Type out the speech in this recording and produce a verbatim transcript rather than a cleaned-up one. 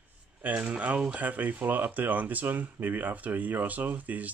And I'll have a follow-up update on this one, maybe after a year or so. This is